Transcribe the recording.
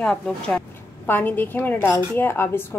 आप लोग चाहे पानी देखिए मैंने डाल दिया है। अब इसको।